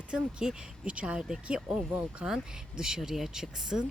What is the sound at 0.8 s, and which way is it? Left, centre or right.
Speech, right.